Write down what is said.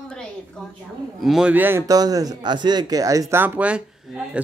Muy bien, entonces, así de que ahí está, pues.